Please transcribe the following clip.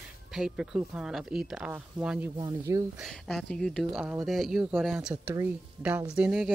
Paper coupon of either one you want to use. After you do all of that, you'll go down to $3. Then they